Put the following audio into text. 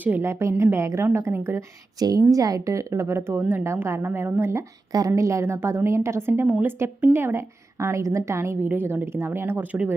ഇല്ല. അപ്പോൾ എന്റെ ബാക്ക്ഗ്രൗണ്ടൊക്കെ നിങ്ങൾക്കൊരു ചേഞ്ച് ആയിട്ട് ഉള്ള പോലെ തോന്നുന്നുണ്ടാകും. കാരണം വേറെ ഒന്നുമല്ല, കറണ്ട് ഇല്ലായിരുന്നു. അപ്പോൾ അതുകൊണ്ട് ഞാൻ ടെറസിന്റെ മുകളിൽ സ്റ്റെപ്പിന്റെ അവിടെ ആണ് ഇരുന്നിട്ടാണ് ഈ വീഡിയോ ചെയ്തുകൊണ്ടിരിക്കുന്നത്. അവിടെയാണ് കുറച്ചുകൂടി.